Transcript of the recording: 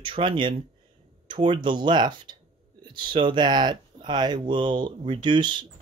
Trunnion toward the left so that I will reduce